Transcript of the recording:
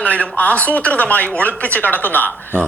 ആസൂത്രിതമായി ഒളിപ്പിച്ച് കടത്തുന്ന.